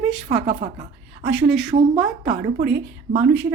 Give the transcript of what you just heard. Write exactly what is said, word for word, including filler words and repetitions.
বেশ ফাঁকা ফাঁকা। আসলে সোমবার, তার উপরে মানুষের।